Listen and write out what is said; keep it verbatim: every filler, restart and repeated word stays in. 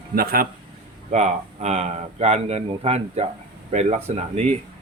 นะครับ ก็อ่าการเงินของท่านจะเป็นลักษณะนี้